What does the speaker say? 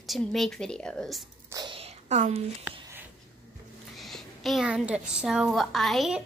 to make videos. And so I